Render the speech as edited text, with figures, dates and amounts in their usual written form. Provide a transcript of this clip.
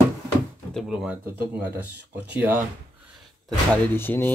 Itu belum ada tutup, nggak ada skoci ya. Kita cari di sini.